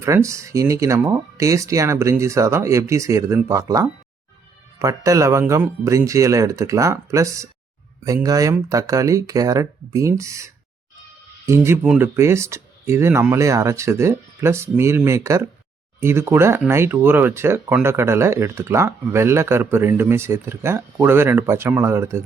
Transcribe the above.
Friends, இன்றைக்கி நம்ம டேஸ்டியான பிரிஞ்சி சாதம் எப்படி செய்கிறதுன்னு பார்க்கலாம். பட்டை, லவங்கம், பிரிஞ்சி இலை எடுத்துக்கலாம். ப்ளஸ் வெங்காயம், தக்காளி, கேரட், பீன்ஸ், இஞ்சி பூண்டு பேஸ்ட், இது நம்மளே அரைச்சது. Plus meal maker, இது கூட நைட் ஊற வச்ச கொண்டக்கடலை எடுத்துக்கலாம். வெள்ளை கருப்பு ரெண்டுமே சேர்த்துருக்கேன். கூடவே 2 பச்சை மிளகா எடுத்துக்கோங்க.